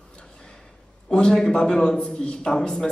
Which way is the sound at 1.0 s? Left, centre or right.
Left.